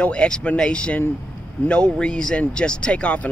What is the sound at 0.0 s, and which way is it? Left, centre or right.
Speech, centre.